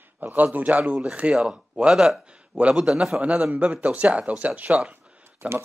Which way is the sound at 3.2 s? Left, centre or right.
Right.